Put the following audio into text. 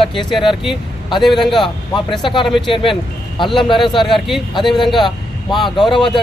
కేసీఆర్ గారికి, అదేవిధంగా మా press academy chairman Allam Narayana sir గారికి, అదేవిధంగా మా గౌరవ.